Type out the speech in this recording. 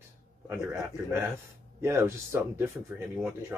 Under Aftermath. Yeah, it was just something different for him. He wanted to try.